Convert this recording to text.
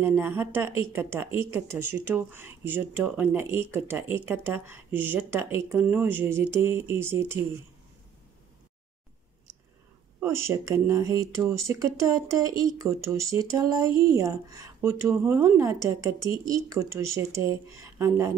Na hata ikata ikata juto joto ona ikata ikata jata ikono jete izete. Oshakana heito sikatata ikoto sitalahia utuhona takati ikoto jete ana.